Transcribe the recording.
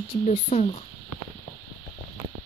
Du type sombre.